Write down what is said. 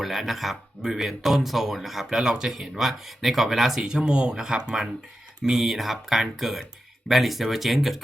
แล้วนะครับบริเวณต้นโซนนะครับ แล้วเราจะเห็นว่าในกรอบเวลา 4 ชั่วโมงนะครับ มันมีนะครับการเกิด bearish divergence เกิด